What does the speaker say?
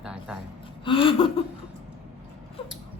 ตายตาย